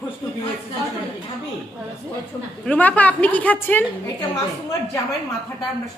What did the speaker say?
রুমাপা, আপনি কি খাচ্ছেন? এটা মাসুমার জামাইয়ের মাথাটা আমরা।